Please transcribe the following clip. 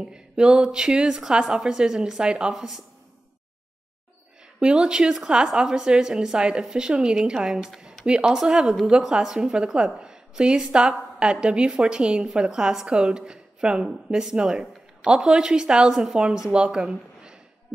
We will choose class officers and decide official meeting times. We also have a Google Classroom for the club. Please stop at W14 for the class code from Miss Miller. All poetry styles and forms welcome.